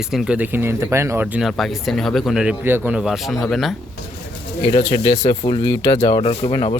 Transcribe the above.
Screen করে দেখে নিয়ে নিতে পারেন। অরিজিনাল পাকিস্তানি হবে, কোনো রেপ্লিকা কোনো ভার্সন হবে না। এটা হচ্ছে ড্রেসের ফুল ভিউটা। যা অর্ডার করবেন অবশ্যই।